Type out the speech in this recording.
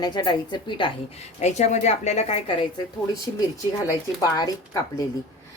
चण्याच्या डाळीचं पीठ आहे. याच्यामध्ये आपल्याला काय करायचं, थोडीशी मिरची घालायची बारीक कापलेली.